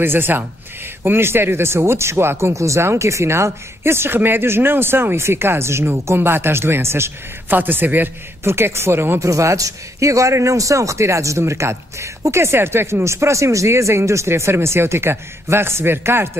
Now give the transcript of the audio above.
O Ministério da Saúde chegou à conclusão que, afinal, esses remédios não são eficazes no combate às doenças. Falta saber porque é que foram aprovados e agora não são retirados do mercado. O que é certo é que nos próximos dias a indústria farmacêutica vai receber cartas.